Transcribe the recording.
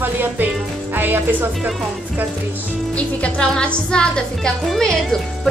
Valia a pena. Aí a pessoa fica como? Fica triste. E fica traumatizada, fica com medo.